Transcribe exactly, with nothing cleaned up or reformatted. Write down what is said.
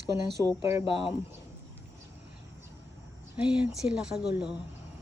Ko ng super bomb. Ayan sila kagulo.